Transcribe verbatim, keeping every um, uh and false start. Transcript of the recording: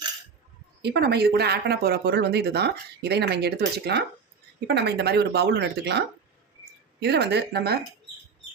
இப்போ நம்ம இது கூட ஆட் பண்ண போகிற பொருள் வந்து இதுதான். இதை நம்ம இங்கே எடுத்து வச்சுக்கலாம். இப்போ நம்ம இந்த மாதிரி ஒரு பவுல் ஒன்று எடுத்துக்கலாம். இதில் வந்து நம்ம